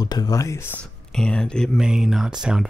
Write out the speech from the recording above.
Device, and it may not sound